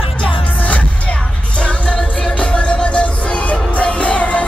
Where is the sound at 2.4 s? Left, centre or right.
Left.